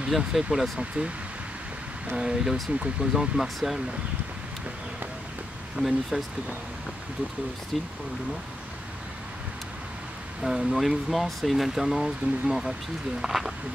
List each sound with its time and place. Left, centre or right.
0.3 s speech: centre
2.1 s speech: centre
5.8 s speech: centre
7.7 s speech: centre
10.4 s speech: centre